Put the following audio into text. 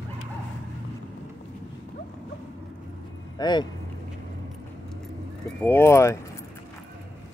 Hey. Good boy.